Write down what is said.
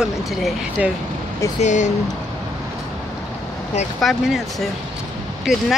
Appointment today, so it's in like 5 minutes. So good night.